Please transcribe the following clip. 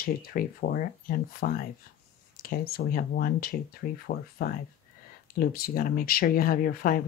2, 3, 4, and 5. Okay, so we have 1, 2, 3, 4, 5 loops. You got to make sure you have your 5